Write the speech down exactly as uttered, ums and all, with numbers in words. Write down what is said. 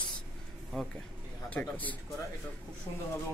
ওকে, ঠিক এই হাতাটা আছে। প্রিন্ট করা, এটা খুব সুন্দর হবে।